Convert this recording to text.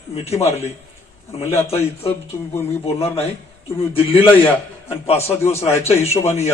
मिठी मारली आणि म्हणले, आता इथं तुम्ही, मी बोलणार नाही, तुम्ही दिल्लीला या आणि 5-6 दिवस राहायच्या हिशोबाने या.